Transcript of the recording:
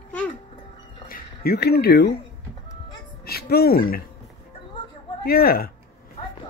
You can do spoon. Yeah.